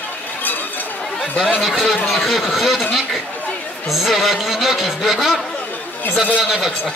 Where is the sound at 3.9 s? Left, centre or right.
Centre.